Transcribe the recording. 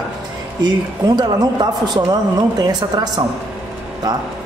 E quando ela não está funcionando, não tem essa tração, tá?